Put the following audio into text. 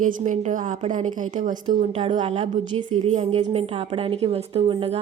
Engagement ఆపడానికి అయితే వస్తూ ఉంటాడు. అలా బుజ్జి సిరి ఎంగేజ్మెంట్ ఆపడానికి వస్తూ ఉండగా.